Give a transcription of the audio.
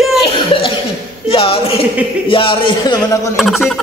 Yari. Yari na naman ako ng insik.